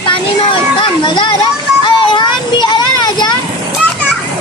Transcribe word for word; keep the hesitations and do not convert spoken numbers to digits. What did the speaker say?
पानी में इतना मजा आ रहा है। अरे अरहान भी, अरहान आजा।